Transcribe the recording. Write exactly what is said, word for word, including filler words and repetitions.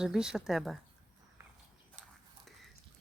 Більше тебе.